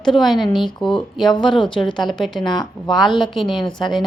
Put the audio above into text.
శత్రువు అయిన నీకు ఎవ్వరు చెడు తలపెట్టినా వాళ్ళకి నేను సరైన.